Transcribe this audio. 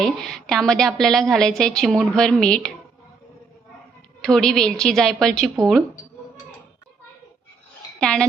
त्यामध्ये आपल्याला घालायचं आहे चिमूटभर मीठ, थोडी वेलची जायफळची पूड. त्यानंतर.